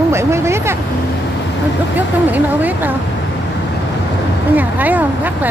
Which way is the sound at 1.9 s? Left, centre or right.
Centre.